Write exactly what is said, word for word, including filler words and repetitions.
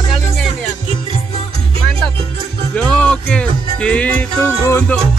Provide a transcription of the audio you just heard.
Kalinya ini aku. Mantap. Yo, oke, ditunggu untuk.